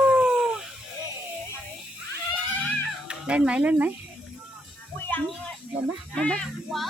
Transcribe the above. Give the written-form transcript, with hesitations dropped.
เล่นไหมเล่นไหม เล่นไหมเล่นไหม